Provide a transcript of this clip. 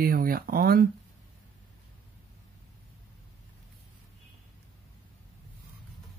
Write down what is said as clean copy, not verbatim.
ये हो गया ऑन।